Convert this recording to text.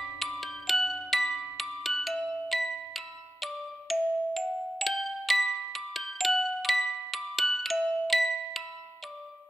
(no speech)